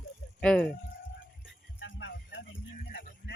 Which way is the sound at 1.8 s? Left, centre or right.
Left.